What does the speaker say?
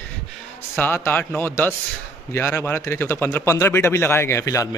7 8 9 10 11 12 13 14 15, 15 bed अभी लगाए गए हैं फिलहाल में।